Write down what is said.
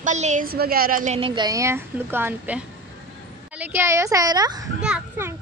Less वगैरह लेने गए हैं दुकान पे। लेके आए हो सायरा?